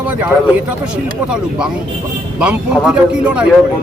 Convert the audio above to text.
আর এটা তো শিল্প তালুক, বামপন্থীরা কি লড়াই করে?